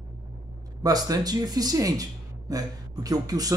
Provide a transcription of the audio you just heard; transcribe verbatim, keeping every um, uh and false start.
bastante eficiente, né? Porque o que o